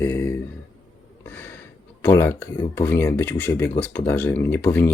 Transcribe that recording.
Polak powinien być u siebie gospodarzem, nie powinni.